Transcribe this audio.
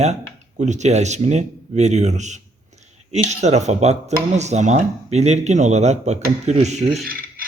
Glutea ismini veriyoruz. İç tarafa baktığımız zaman belirgin olarak bakın pürüzsüz.